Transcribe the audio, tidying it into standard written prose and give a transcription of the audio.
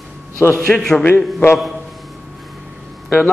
С чичо ми в една